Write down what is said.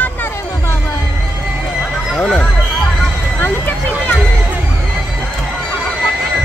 అన్నారేమో బాబాయ్. అవునా? అందుకే పిన్ని.